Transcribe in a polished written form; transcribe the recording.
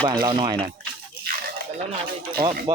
บ้านเราน้อยนั่น อ๋อ บ่